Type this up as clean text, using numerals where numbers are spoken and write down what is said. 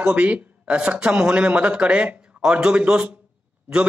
को भी सक्षम होने में मदद करे। और जो भी दोस्त, जो भी।